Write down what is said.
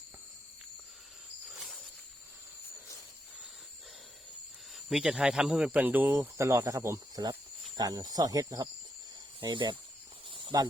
มีจะถ่ายทำให้เพื่อนๆดูตลอดนะครับผมสำหรับการเซาะเห็ดนะครับ ในแบบ บ้าน